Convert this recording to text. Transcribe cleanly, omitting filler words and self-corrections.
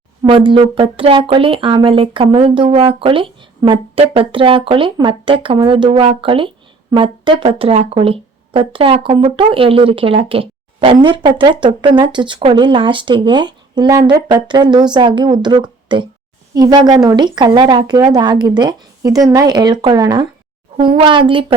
ಮೊದಲು ಪತ್ರೆ ಹಾಕೊಳ್ಳಿ, ಆಮೇಲೆ ಕಮಲದ ಹೂವು ಹಾಕೊಳ್ಳಿ, ಮತ್ತೆ ಪತ್ರೆ ಹಾಕೊಳ್ಳಿ, ಮತ್ತೆ ಕಮಲದ ಹೂವು ಹಾಕೊಳ್ಳಿ, ಮತ್ತೆ ಪತ್ರೆ ಹಾಕೊಳ್ಳಿ. ಪತ್ರೆ ಹಾಕೊಂಡ್ಬಿಟ್ಟು ಎಳೀರಿ ಕೆಳಕ್ಕೆ. ಪನ್ನೀರ್ ಪತ್ರೆ ತೊಟ್ಟನ್ನ ಚುಚ್ಕೊಳ್ಳಿ ಲಾಸ್ಟಿಗೆ, ಇಲ್ಲಾಂದರೆ ಪತ್ರೆ ಲೂಸ್ ಆಗಿ ಉದುರುತ್ತೆ. ಇವಾಗ ನೋಡಿ, ಕಲರ್ ಹಾಕಿರೋದಾಗಿದೆ. ಇದನ್ನ ಎಳ್ಕೊಳ್ಳೋಣ. ಹೂವು ಆಗಲಿ.